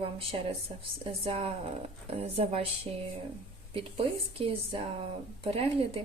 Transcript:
Вам ще раз за ваші підписки, за перегляди.